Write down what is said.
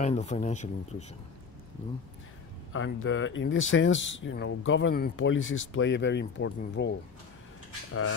Kind of financial inclusion. And in this sense, government policies play a very important role.